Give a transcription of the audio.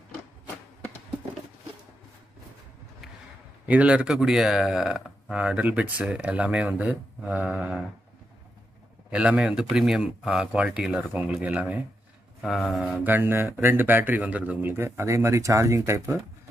இதில் இருக்கக்கூடிய drill bits எல்லாமே வந்து ப்ரீமியம் குவாலிட்டியில் இருக்கும் உங்களுக்கு எல்லாமே. கன்னு 2 பேட்ரி வந்துடுது உங்களுக்கு. அதே மாதிரி சார்ஜிங் டைப்பு.